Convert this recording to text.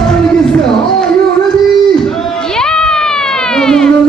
Are you ready? Yeah! No, no, no.